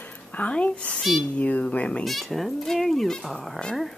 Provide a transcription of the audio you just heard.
I see you, Remington. There you are.